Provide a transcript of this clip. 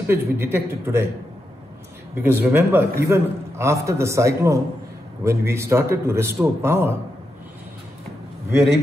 We detected today. Because remember, even after the cyclone, when we started to restore power, we were able